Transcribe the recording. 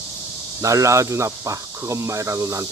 날 낳아준 아빠, 그것만이라도 난.